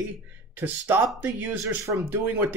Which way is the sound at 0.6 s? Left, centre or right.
Right.